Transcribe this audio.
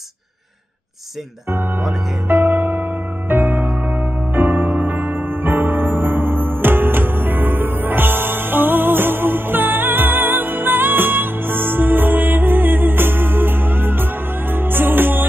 Sing that on him. All by myself. Don't